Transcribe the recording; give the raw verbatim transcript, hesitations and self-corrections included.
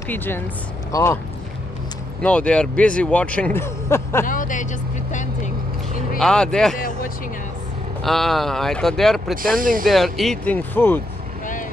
Pigeons. Oh, no, they are busy watching. No, they're just pretending. In reality, Ah, they're- they're watching us. Ah, I thought they are pretending they are eating food. Right.